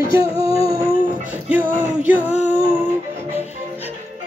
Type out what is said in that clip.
Yo, yo, yo.